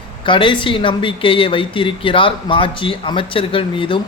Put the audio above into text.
கடைசி நம்பிக்கையை வைத்திருக்கிறார். மாஜி அமைச்சர்கள் மீதும்.